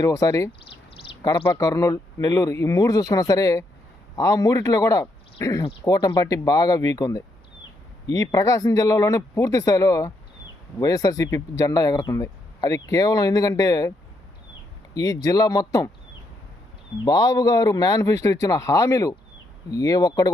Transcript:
ఒకసారి కడప, కర్నూలు, నెల్లూరు ఈ మూడు చూసుకున్నా సరే ఆ మూడిట్లో కూడా కూటమి పార్టీ బాగా వీక్ ఉంది. ఈ ప్రకాశం జిల్లాలోనే పూర్తి స్థాయిలో వైఎస్ఆర్సీపీ జెండా ఎగురుతుంది. అది కేవలం ఎందుకంటే ఈ జిల్లా మొత్తం బాబు గారు మేనిఫెస్టో ఇచ్చిన హామీలు ఏ ఒక్కడు.